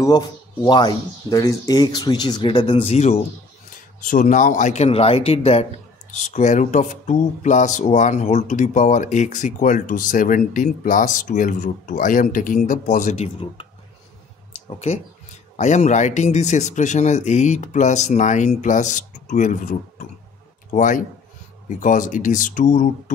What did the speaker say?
Of y, that is x, which is greater than 0. So now I can write it that square root of 2 plus 1 whole to the power x equal to 17 plus 12 root 2. I am taking the positive root. Okay, I am writing this expression as 8 plus 9 plus 12 root 2. Why? Because it is 2 root 2.